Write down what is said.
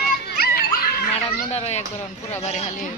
মারার মুন্ডারও একবার পুরা বাড়ি হালি।